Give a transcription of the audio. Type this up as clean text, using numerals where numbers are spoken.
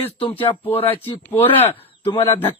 तुमच्या पोराची पोरं तुम्हाला धक्के.